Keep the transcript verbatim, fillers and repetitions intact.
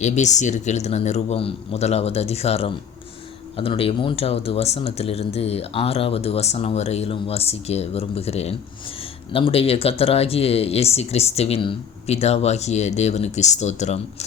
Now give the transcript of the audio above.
எபேசியருக்கு எழுதின நிருபம் முதலாவது அதிகாரம் அதனுடைய மூன்றாவது வசனத்திலிருந்து ஆறாவது வசனம் வரையிலும் வாசிக்க விரும்புகிறேன். நம்முடைய கர்த்தராகிய இயேசு கிறிஸ்துவின் பிதாவாகிய தேவனுக்கு ஸ்தோத்திரம்.